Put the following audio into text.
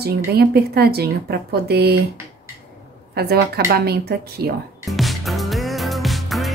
Bem apertadinho, pra poder fazer o acabamento aqui, ó.